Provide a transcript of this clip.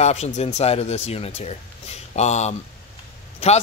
Options inside of this unit here.